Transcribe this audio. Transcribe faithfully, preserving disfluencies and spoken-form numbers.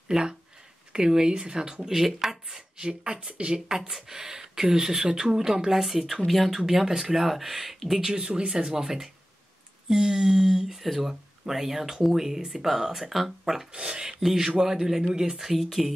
Là, parce que vous voyez, ça fait un trou. J'ai hâte, j'ai hâte, j'ai hâte que ce soit tout en place et tout bien, tout bien, parce que là, dès que je souris, ça se voit en fait. Ça se voit. Voilà, il y a un trou et c'est pas... C'est un, voilà. Les joies de l'anneau gastrique et...